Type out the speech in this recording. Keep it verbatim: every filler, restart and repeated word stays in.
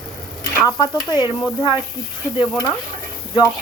আপাতত এর মধ্যে আর কিচ্ছু দেব না। যখন।